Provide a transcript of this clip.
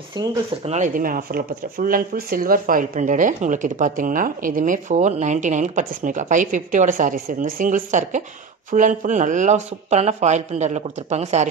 Singles இருக்கனால இதுவுமே ஆஃபரில் பார்த்துட்டு full and full silver foil printed உங்களுக்கு. இது பார்த்தீங்கன்னா இதுவுமே 499க்கு பர்ச்சேஸ் பண்ணிக்கலாம். 550ஓட சாரீஸ் இருந்து சிங்கிள்ஸ் தான் இருக்குது. Full and full நல்லா சூப்பரான ஃபாயில் பிரிண்டரில் கொடுத்துருப்பாங்க. சாரி.